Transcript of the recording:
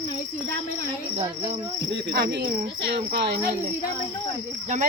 ไหนสีดำไปไหน เดี๋ยวเริ่ม นี่สีดำ อ่ะพี่เริ่มก็ไอ้นี่เลย สีดำไปนู่น ยังไม่